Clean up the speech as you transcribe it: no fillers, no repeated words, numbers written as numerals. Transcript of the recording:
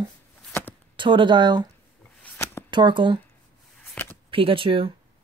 Totodile, Torkoal, Pikachu,